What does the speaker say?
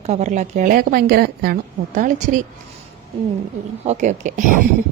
കവറിലാക്കി. ഇളയൊക്കെ ഭയങ്കര ഇതാണ്, മൂത്താളിച്ചിരി okay okay.